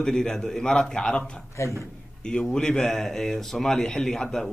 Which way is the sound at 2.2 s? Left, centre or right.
Centre.